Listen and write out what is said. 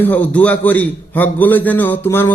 দোয়া করি হকগুলো যেন তোমার।